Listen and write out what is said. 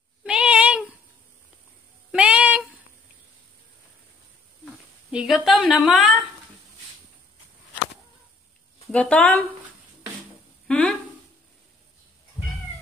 Ming! Ming! Igutom na ma? Gutom? Hmm?